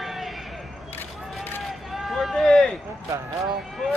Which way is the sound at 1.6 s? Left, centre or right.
Centre.